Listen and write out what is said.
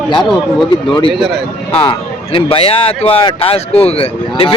ಯಾರೋ ಒಬ್ರು ಹೋಗಿದ್ ನೋಡಿದ್ದೆ. ಹಾ, ನಿಮ್ ಭಯ ಅಥವಾ ಟಾಸ್ಕು?